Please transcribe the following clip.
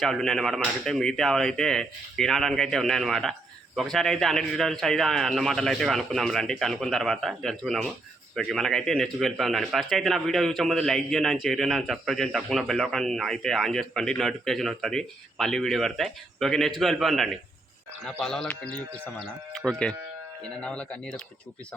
ఆవులు ఉన్నాయన్నమాట మనకైతే. మిగతా ఆవులు అయితే వినడానికి అయితే ఉన్నాయన్నమాట. ఒకసారి అయితే అన్ని డీటెయిల్స్ అయితే అన్నమాటలు అయితే కనుక్కుందాం రండి. కనుక్కున్న తర్వాత తెలుసుకుందాము. ఓకే, మనకైతే నెక్స్ట్ వెళ్ళిపోయిందండి. ఫస్ట్ అయితే నా వీడియో చూసే ముందు లైక్ చేయండి అండ్ షేర్ చేయండి అండ్ సబ్స్క్రైబ్ చేయండి. తప్పకుండా బెల్ ఐకాన్ అయితే ఆన్ చేసుకోండి, నోటిఫికేషన్ వస్తుంది మళ్ళీ వీడియో పెడితే. ఓకే, నెక్స్ట్ వెళ్ళిపోండి రండి. నా పాల పిండి చూపిస్తామన్నా. ఓకే. ఈయన వాళ్ళకి అన్ని చూపిస్తాం.